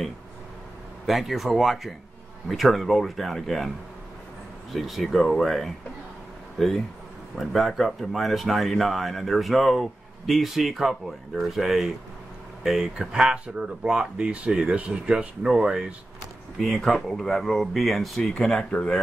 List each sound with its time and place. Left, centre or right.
1.0 s speech: centre
4.7 s speech: centre
16.5 s speech: centre
18.2 s speech: centre